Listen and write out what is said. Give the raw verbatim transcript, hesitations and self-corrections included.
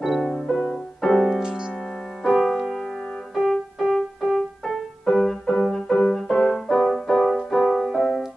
(no speech)